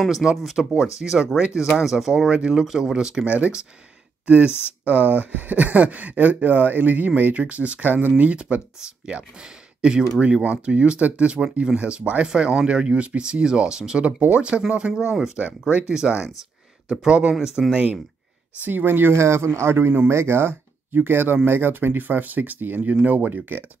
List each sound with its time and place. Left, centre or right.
0.2 s speech: centre
3.3 s speech: right
15.4 s speech: right
18.6 s speech: right
19.2 s speech: right